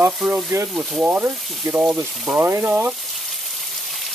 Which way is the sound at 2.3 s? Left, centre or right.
Right.